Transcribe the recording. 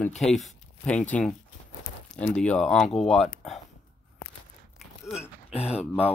Cave painting in the Angkor Wat. By